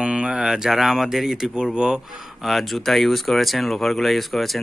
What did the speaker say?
যারা আমাদের ইতিপূর্ব জুতা ইউজ করেছেন, লোফারগুলো ইউজ করেছেন,